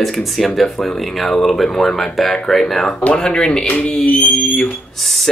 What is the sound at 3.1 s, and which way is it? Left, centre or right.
Speech, centre.